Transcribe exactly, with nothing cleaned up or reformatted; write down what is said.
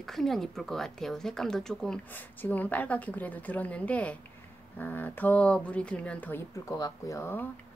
크면 이쁠 것 같아요. 색감도 조금 지금은 빨갛게 그래도 들었는데 아, 더 물이 들면 더 이쁠 것 같고요.